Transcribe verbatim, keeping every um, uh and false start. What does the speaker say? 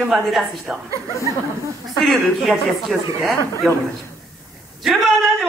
順番で出す人、薬指浮きがちです。気をつけて。読みましょう。順番は何でも。